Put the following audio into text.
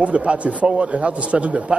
Move the party forward and how to strengthen the party.